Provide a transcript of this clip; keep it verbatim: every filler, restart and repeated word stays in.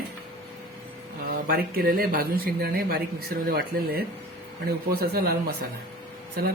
बारीक केलेले भाजून शेंगदाणे बारीक मिक्सरमध्ये वाटलेले आहेत आणि उपवासाचा लाल मसाला. चला.